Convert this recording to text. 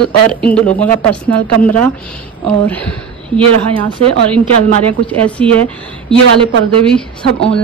और इन दो लोगों का पर्सनल कमरा, और ये रहा यहाँ से। और इनकी अलमारियाँ कुछ ऐसी है। ये वाले पर्दे भी सब ऑनलाइन।